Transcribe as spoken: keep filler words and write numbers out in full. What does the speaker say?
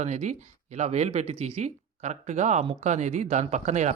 అనేది ఇలా వేలు పెట్టి తీసి కరెక్ట్గా ఆ ముక్క అనేది దాని పక్కన ఇలా.